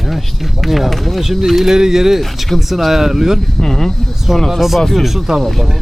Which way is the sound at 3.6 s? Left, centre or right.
Centre.